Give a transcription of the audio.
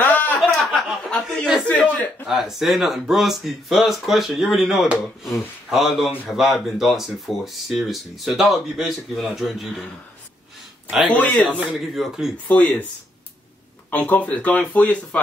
I thought you were switch it. Alright, say nothing, broski. First question, you already know though. How long have I been dancing for seriously? So that would be basically when I joined you, then. I ain't 4 years. I'm not gonna give you a clue. 4 years. I'm confident. Going 4 years to 5.